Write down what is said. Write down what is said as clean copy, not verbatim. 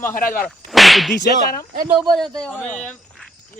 મહારાજ વાળો બુદ્ધિ છે તારા? એ ડોબો જતો. અમે એમ.